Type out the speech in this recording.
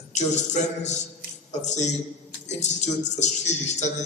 Jewish Friends of the Institute for Strategic Studies.